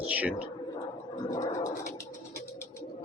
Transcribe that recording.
Positioned.